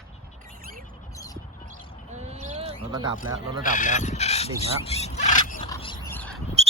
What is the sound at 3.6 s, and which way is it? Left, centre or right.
Speech, left.